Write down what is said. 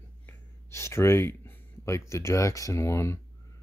straight like the Jackson one.